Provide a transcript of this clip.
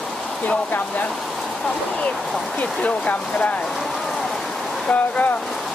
กิโลกรัมนะ 2 ขีด 2 ขีดกิโลกรัมก็ได้ ก็